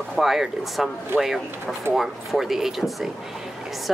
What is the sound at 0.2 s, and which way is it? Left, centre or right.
Speech, centre.